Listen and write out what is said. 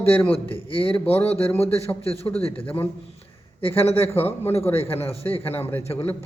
মধ্যে, এর বড়দের মধ্যে সবচেয়ে ছোট যেটা, যেমন এখানে দেখো, মনে করো এখানে আছে, এখানে আমরা ইচ্ছা করলে।